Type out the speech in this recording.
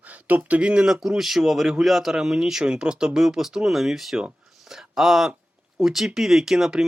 Тобто він не накручував регуляторами нічого, він просто бив по струнам, і все. А у типів, які, наприклад,